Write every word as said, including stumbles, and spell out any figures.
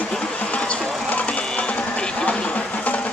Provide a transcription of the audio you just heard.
It's from the eight-yard line.